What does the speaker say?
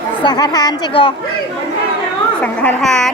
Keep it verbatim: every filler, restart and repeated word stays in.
สังฆทานจิกอ สังฆทาน.